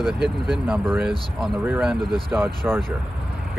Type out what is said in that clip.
The hidden VIN number is on the rear end of this Dodge Charger.